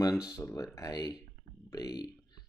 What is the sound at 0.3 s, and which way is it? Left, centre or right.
Speech, left.